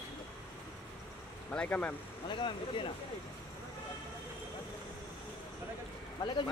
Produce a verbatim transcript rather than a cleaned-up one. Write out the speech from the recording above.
Malaika ma'am. Malaika ma'am रुकिए ना। मलाइका।